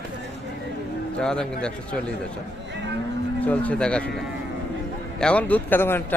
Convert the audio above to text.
চাওয়া দাম কিন্তু 140 দর্শক, চলছে দেখাশোনা। এখন দুধ কতক্ষণ?